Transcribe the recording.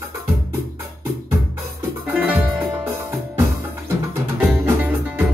(no speech)